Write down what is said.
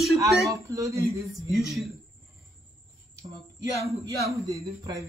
I'm uploading this video. You should. You and who they do private.